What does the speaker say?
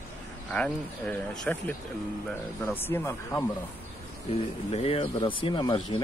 عن شكلة الدراسينا الحمراء اللي هي دراسينا.